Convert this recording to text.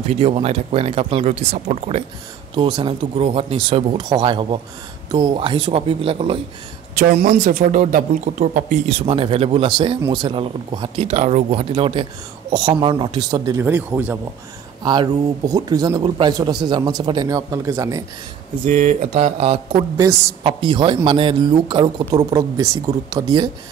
ভিডিঅ' বনাই থাকোঁ। এনেকৈ আপোনালোকে যদি ছাপৰ্ট কৰে, তো চেনেলটো গ্ৰ' হোৱাত নিশ্চয় বহুত সহায় হ'ব। তো আহিছোঁ পাপিবিলাকলৈ। জাৰ্মান চেফাৰ্ডৰ ডাবল কোটৰ পাপি কিছুমান এভেইলেবল আছে মোৰ চেনেলৰ লগত গুৱাহাটীত, আৰু গুৱাহাটীৰ লগতে অসম আৰু নৰ্থ ইষ্টত ডেলিভাৰী হৈ যাব আৰু বহুত ৰিজনেবল প্ৰাইচত আছে। জাৰ্মান চেফাৰ্ড এনেও আপোনালোকে জানে যে এটা কোট বেছ পাপি হয়, মানে লুক আৰু কোটৰ ওপৰত বেছি গুৰুত্ব দিয়ে।